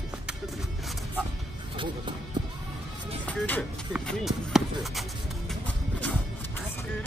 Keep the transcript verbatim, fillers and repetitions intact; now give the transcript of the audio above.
ちょっと見て。あ、スクール、イン、スクール。